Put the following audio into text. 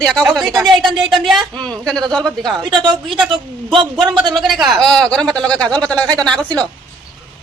দিয়া খাও। ইতান দিয়া, ইতান দিয়া, ইতান দিয়া। এখানে তো জল ভাত দি খা। এটা তো গরম ভাতের লগে না খা। ও, গরম ভাতের লগে খা, জল ভাতের লগে খাইতো না করছিল।